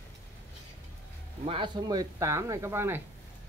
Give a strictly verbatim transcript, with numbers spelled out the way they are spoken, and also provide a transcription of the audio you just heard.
Mã số mười tám này các bác này.